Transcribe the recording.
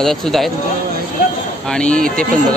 कलरसुद्धा आहेत. आणि इथे पण बघा.